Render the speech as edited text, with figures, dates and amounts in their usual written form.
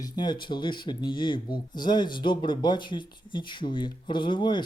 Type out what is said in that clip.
Відрізняються лише однією буквою. Заєць добре бачить і чує, розвиває.